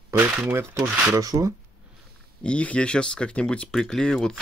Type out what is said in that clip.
Поэтому это тоже хорошо. И их я сейчас как-нибудь приклею вот.